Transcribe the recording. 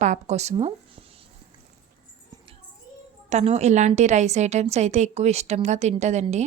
పాప కోసము. తను ఇలాంటి రైస్ ఐటమ్స్ అయితే ఎక్కువ ఇష్టంగా తింటుందండి.